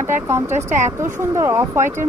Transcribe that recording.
কন্ট্রাস্টটা এত সুন্দর, অফ হোয়াইটের।